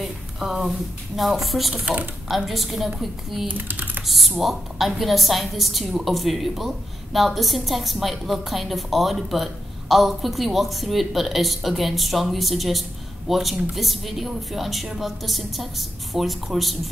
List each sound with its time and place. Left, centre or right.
0.0 s a woman's voice: centre
3.4 s typing: right
4.0 s a woman's voice: centre